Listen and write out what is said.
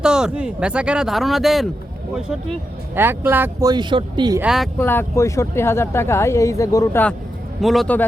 তোর বেচা কেনা ধারণা দেন। 65। 1,65,000, 1,65,000 টাকায় এই যে গরুটা মূলত।